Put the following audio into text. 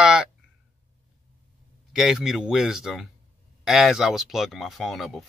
God gave me the wisdom as I was plugging my phone up.